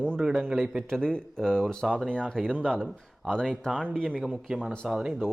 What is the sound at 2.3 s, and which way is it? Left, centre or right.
Speech, centre.